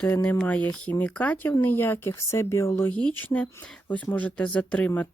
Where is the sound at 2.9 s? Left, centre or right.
Centre.